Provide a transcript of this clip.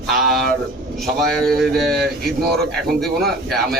আর সবাই ঈদ মোবারক এখন দিব না, আমি।